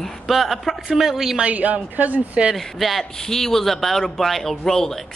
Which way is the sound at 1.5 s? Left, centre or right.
Right.